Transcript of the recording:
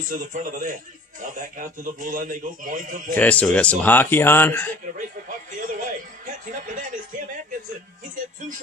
To the front of the net. Now back out to the blue line they go point to point. Okay, so we got some hockey on. Catching up to that is Cam Atkinson. He's got two.